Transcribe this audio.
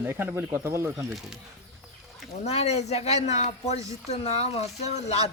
এখানে বলি কথা বললো, ওখান থেকে। ওনার এই জায়গায় না পরিচিত নাম হচ্ছে।